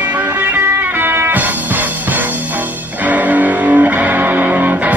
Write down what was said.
(no speech)